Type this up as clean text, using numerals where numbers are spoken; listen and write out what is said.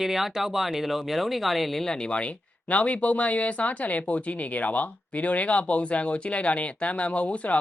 လျားတောက်ပနေသလိုမျက်လုံးတွေကလည်းလင်းလက်နေပါတယ်။နောက်ပြီးပုံမှန်ရွယ်စားထက်လည်းပိုကြီးနေခဲ့တာပါ။ဗီဒီယိုတွေကပုံစံကိုကြည့်လိုက်တာနဲ့သာမန်မဟုတ်ဘူးဆိုတာ။